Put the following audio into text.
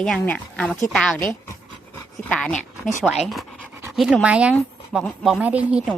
ยังเนี่ยเอามาขี้ตาออกดิ ขี้ตาเนี่ยไม่สวย ฮิตหนูมายัง บอกแม่ดิฮิตหนู